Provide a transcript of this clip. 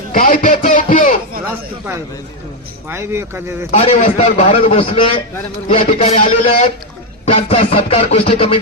काय त्याचा उपयोग? आणि वस्ताद भारत भोसले या ठिकाणी आलेले आहेत, त्यांचा सत्कार कुस्ती कमिटी.